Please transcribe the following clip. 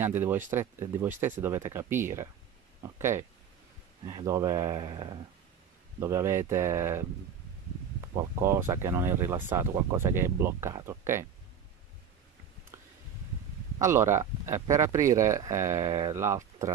Di voi stessi dovete capire, ok? Dove avete qualcosa che non è rilassato, qualcosa che è bloccato, ok? Allora, per aprire l'altra